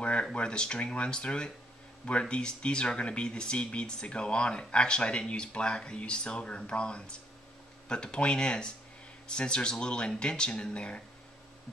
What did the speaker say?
Where the string runs through it, where these are going to be the seed beads that go on it. Actually, I didn't use black, I used silver and bronze. But the point is, since there's a little indention in there,